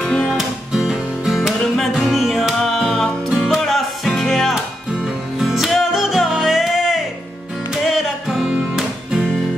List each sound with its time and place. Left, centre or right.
0.0 s music: centre
0.3 s music: centre